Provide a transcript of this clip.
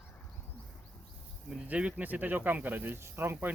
म्हणजे जे विकनेस आहे त्याच्यावर काम करायचं, स्ट्रॉंग पॉईंट.